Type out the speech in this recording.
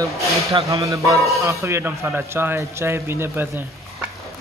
مٹھا کھاوݨ دے بعد آخری آئٹم ساݙا چاہ ہے، چاہ پیندے پئے سے۔